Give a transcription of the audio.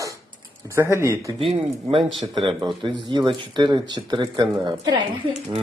Взагалі, тобі менше треба. Ти з'їла 4 чи 3 канапки. Три.